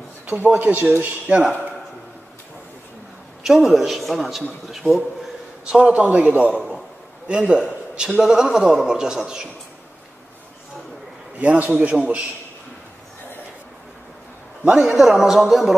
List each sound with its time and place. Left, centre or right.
0.4 s a man's voice: right
3.4 s a man's voice: centre
5.7 s a man's voice: right
11.3 s a man's voice: right
14.6 s a man's voice: centre